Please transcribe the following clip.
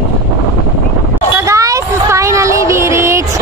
So guys, finally we reach.